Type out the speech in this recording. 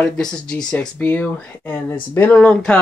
This is GCXBU, and it's been a long time.